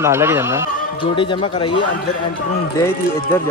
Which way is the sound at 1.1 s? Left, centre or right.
Centre.